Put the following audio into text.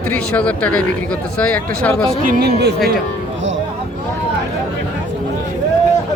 30,000 টাকায় বিক্রি করতে চাই একটা সার বাছুর। এটা।